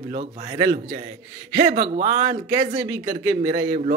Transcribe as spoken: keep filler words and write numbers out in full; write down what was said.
Vlog viral हो जाए। हे भगवान, कैसे भी करके मेरा ये व्लॉग।